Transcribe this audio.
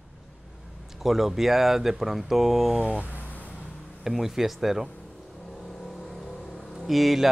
Colombia de pronto es muy fiestero. Y la